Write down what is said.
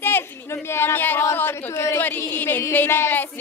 Non mi ero accorto che tu orecchini per i riflessi.